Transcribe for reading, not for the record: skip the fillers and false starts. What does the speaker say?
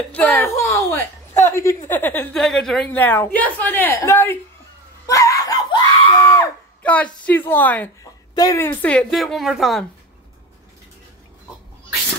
I swallow it. No, you didn't take a drink now. Yes, I did. No. No. Gosh, she's lying. They didn't even see it. Do it one more time.